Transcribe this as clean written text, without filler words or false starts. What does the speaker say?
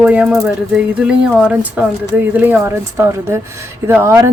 ஓயாமல் வருது. இதுலேயும் ஆரஞ்சு தான் வந்தது, இதுலேயும் ஆரஞ்சு தான் வருது. இது ஆரஞ்சு.